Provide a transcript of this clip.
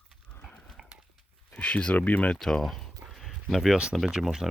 Jeśli zrobimy, to na wiosnę będzie można.